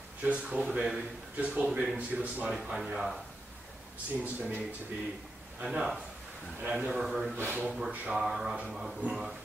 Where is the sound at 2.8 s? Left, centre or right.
Centre.